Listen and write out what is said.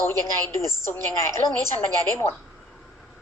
ยังไงดูดซึมยังไง เรื่องนี้ฉันบรรยายได้หมด